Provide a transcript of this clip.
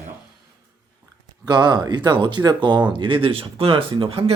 그러니까 일단 어찌됐건 얘네들이 접근할 수 있는 환경.